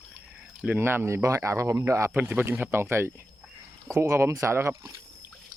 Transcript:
เล่นน้ำนี่บ่ให้อาบครับผมเดี๋ยวอาบเพิ่นสิบ่กินครับต้องใส่ คู่ครับผมสาแล้วครับ